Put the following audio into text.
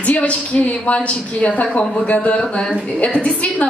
Девочки и мальчики, я так вам благодарна. Это действительно